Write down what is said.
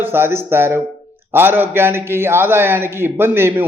సాధిస్తారు. ఆరోగ్యానికి, ఆదాయానికి ఇబ్బంది ఏమీ.